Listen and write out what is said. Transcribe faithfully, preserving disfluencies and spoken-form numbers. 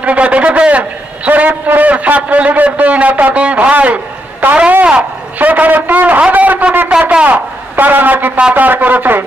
দেখেছেন শরীয়তপুরের ছাত্রলীগের দুই নেতা, দুই ভাই, তারা সেখানে তিন হাজার কোটি টাকা তারা নাকি পাচার করেছে।